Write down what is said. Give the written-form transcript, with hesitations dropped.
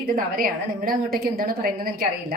ഇത് നവരയാണ്. നിങ്ങളുടെ അങ്ങോട്ടേക്ക് എന്താണ് പറയുന്നത് എനിക്കറിയില്ല.